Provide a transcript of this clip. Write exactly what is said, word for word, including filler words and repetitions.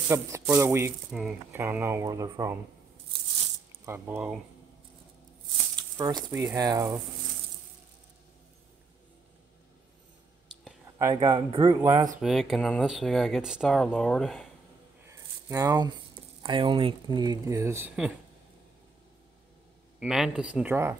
Pickups for the week, and kind of know where they're from. Five Below. First we have, I got Groot last week, and then this week I get Star-Lord. Now, I only need is Mantis and Drax.